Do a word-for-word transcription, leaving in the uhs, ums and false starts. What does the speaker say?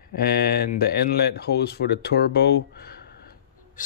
And the inlet hose for the turbo.